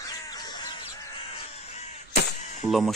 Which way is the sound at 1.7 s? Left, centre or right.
Left.